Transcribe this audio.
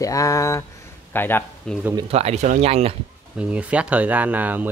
Sẽ cài đặt, mình dùng điện thoại đi cho nó nhanh này. Mình xét thời gian là.